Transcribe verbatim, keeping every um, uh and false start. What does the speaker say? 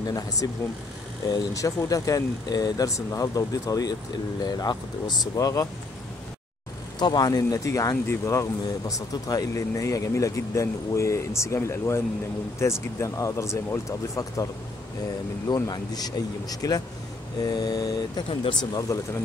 ان أنا هسيبهم ينشفوا. ده كان درس النهارده، ودي طريقة العقد والصباغة. طبعا النتيجة عندي برغم بساطتها إلا إن هي جميلة جدا، وانسجام الألوان ممتاز جدا. أقدر زي ما قلت أضيف أكتر من لون، ما عنديش أي مشكلة. ده كان درس النهارده اللي أتمنى.